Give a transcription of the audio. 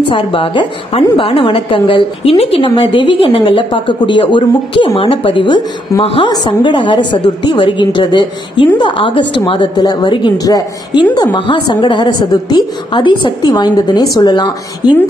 சார்பாக அன்பான வணக்கங்கள். இன்னைக்கு நம்ம தெய்வீக எண்ணங்கள்ல பார்க்கக்கூடிய ஒரு முக்கியமான பதிவு மகா சங்கடஹர சதுர்த்தி வருகின்றது. இந்த ஆகஸ்ட் மாதத்துல வருகின்ற இந்த மகா சங்கடஹர சதுர்த்தி அதிசக்தி வாய்ந்ததுன்னே சொல்லலாம். இந்த